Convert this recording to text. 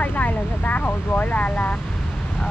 Này là người ta hồi gọi là.